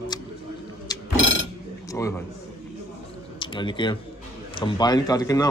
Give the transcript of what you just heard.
ओए होए, यानी कि कंबाइन करके ना।